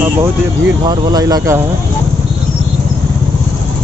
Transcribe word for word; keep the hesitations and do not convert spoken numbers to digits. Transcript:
बहुत ही भीड़ भाड़ वाला इलाका है।